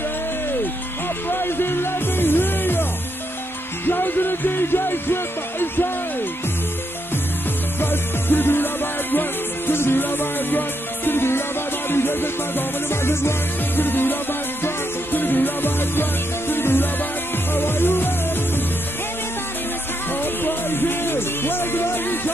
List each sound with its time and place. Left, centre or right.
1.3 s music: left
7.8 s music: left
15.1 s music: left
20.4 s music: left